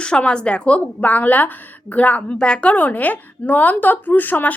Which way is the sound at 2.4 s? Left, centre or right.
Left.